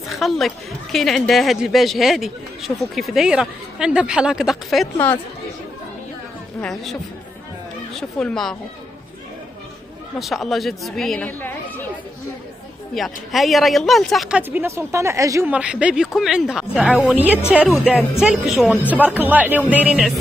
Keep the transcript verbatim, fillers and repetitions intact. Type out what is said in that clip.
خليك. كاين عندها هاد الباج هادي، شوفوا كيف دايرة، عندها بحال هكذا قفيطنات. ها شوف شوفوا ال marron ما شاء الله جات زوينة. يا هاي راه يلاه التحقت بنا سلطانه، اجيو مرحبا بكم عندها. تعاونية تارودان تالكجون تبارك الله عليهم دايرين.